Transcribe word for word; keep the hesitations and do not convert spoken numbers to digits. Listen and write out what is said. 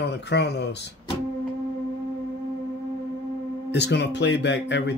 On the Kronos, it's gonna play back everything.